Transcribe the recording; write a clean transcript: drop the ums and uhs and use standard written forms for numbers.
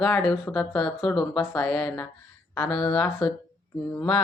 गाडीवर सुद्धा चढून बसाय ना आणि असं.